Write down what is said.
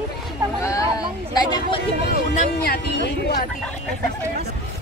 Dahil po ti punam niya, ti.